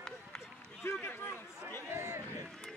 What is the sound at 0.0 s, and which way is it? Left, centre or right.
Run, centre.